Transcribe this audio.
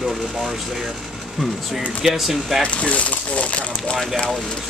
Go to the bars there. So you're guessing back here in this little kind of blind alley is